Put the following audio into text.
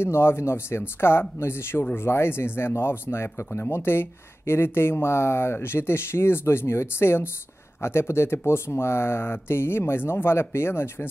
i9 900K, não existiam os Ryzen, né, novos na época quando eu montei. Ele tem uma GTX 2800, até poderia ter posto uma TI, mas não vale a pena, a diferença.